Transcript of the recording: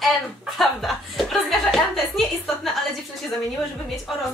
M, prawda? W rozmiarze M to jest nieistotne, ale dziewczyny się zamieniły, żeby mieć o rozmiar.